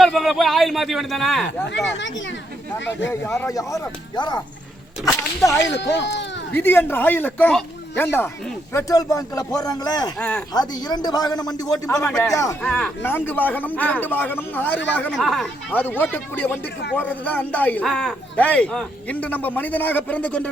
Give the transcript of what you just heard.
பங்கில போய் ஆயில் மாத்தி வேண்டியதானே? ஏன்டா, டேய், யாரா யாரா யாரா அந்த ஆயிலுக்கும் விதி என்ற ஆயிலுக்கும் ஏண்டா பெட்ரோல் பங்க்ல போறாங்களே, அது 2 வாகனம் வண்டி ஓட்டி போறாங்க பாத்தியா? 4 வாகனம், 2 வாகனம், 6 வாகனம், அது ஓட்டக்கூடிய வண்டிக்கு போறதுதான் அந்த ஆயில். டேய், இன்று நம்ம மனிதனாக பிறந்து கொண்டு.